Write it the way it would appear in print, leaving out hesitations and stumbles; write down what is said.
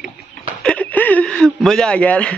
मजा आ गया यार।